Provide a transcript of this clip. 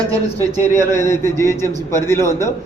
Stretch ఏరియాలో ఏదైతే GHMC పరిధిలో ఉందో.